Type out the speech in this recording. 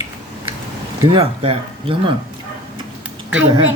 กินอ่ะแต่เยอะมาก ไข่